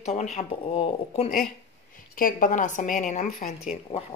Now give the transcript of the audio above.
10 xabo oo ukun ah. Keeg badanaa sameyneynaa, ma fahantiin wax.